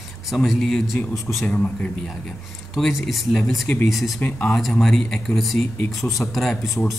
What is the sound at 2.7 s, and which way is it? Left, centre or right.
Speech, centre.